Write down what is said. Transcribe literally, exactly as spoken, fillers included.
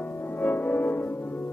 (no speech)